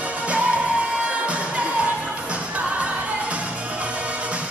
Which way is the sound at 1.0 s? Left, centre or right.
Right.